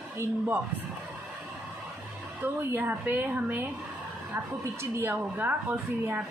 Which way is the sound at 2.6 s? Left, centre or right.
Right.